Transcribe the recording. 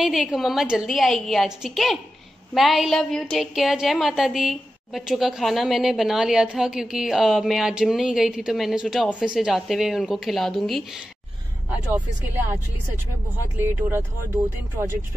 नहीं देखो मम्मा जल्दी आएगी आज, ठीक है। Bye, love you, take care, जय माता दी। बच्चों का खाना मैंने बना लिया था क्योंकि मैं आज जिम नहीं गई थी, तो मैंने सोचा ऑफिस से जाते हुए उनको खिला दूंगी। आज ऑफिस के लिए एक्चुअली सच में बहुत लेट हो रहा था और 2-3 प्रोजेक्ट्स।